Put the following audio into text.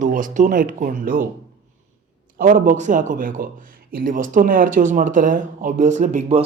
ವಸ್ತುನ ಇಟ್ಕೊಂಡು ಅವರ ಬಾಕ್ಸಿಗೆ ಹಾಕೋಬೇಕು. ಇಲ್ಲಿ ವಸ್ತುನ ಯಾರು ಚೂಸ್ ಮಾಡ್ತಾರೆ? Obviously big boss.